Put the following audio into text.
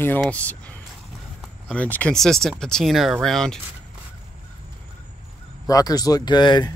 Panels. I mean, consistent patina around. Rockers look good.